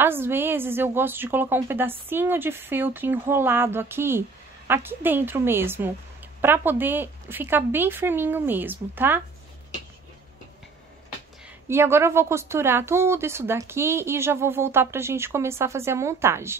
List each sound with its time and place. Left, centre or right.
0.0 s speech: centre
11.6 s speech: centre